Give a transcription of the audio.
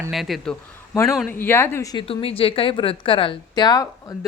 मानण्यात येतो. म्हणून या दिवशी तुम्ही जे काही व्रत कराल त्या.